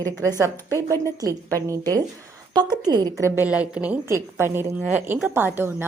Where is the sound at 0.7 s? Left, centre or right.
Right.